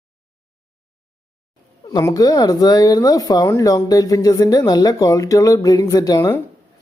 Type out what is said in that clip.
നമുക്ക് അടുത്തതായി വരുന്നത് found long tail ഫിഞ്ചസിന്റെ നല്ല ക്വാളിറ്റിയുള്ള ബ്രീഡിംഗ് സെറ്റാണ്.